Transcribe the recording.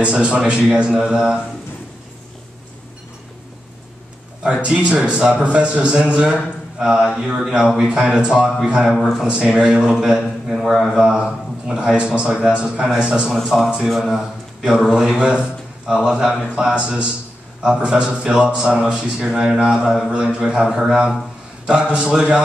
So I just want to make sure you guys know that. Our teachers, Professor Zinser, you know, we kind of talk, we kind of work from the same area a little bit, and where I've went to high school and stuff like that. So it's kind of nice to have someone to talk to and be able to relate with. I love having your classes. Professor Phillips, I don't know if she's here tonight or not, but I really enjoyed having her around. Dr. Saluja,